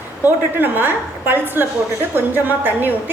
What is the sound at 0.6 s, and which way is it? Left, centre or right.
A woman's voice, right.